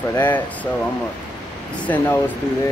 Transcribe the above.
For that, so I'm gonna send those through there.